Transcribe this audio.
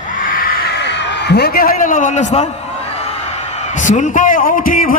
हो कि होइन? ल भन्नुहोस् त। सुनको औँठी।